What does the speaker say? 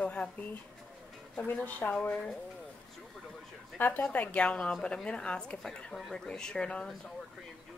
So happy. I'm gonna shower. I have to have that gown on, but I'm gonna ask if I can have a regular shirt on.